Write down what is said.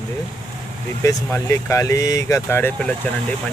దింపేసి మళ్ళీ ఖాళీగా తాడేపల్లి వచ్చానండి.